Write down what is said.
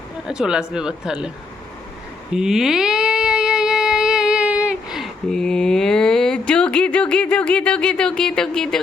চলে আসবে এবার তাহলে। টুকি টুকি টুকি টুকি টুকি টুকি।